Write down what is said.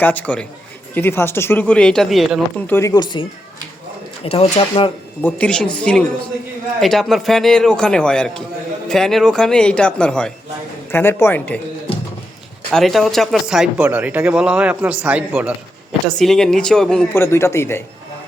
কাজ করে। যদি ফার্স্টে শুরু করি এটা দিয়ে, এটা নতুন তৈরি করছি। এটা হচ্ছে আপনার 32 ইঞ্চি সিলিং রোজ। এটা আপনার ফ্যানের ওখানে হয় আর কি, ফ্যানের ওখানে এইটা আপনার হয়, ফ্যানের পয়েন্টে। আর এটা হচ্ছে আপনার সাইড বর্ডার, এটাকে বলা হয় আপনার সাইড বর্ডার। এটা সিলিংয়ের নিচেও এবং উপরে দুইটাতেই দেয়।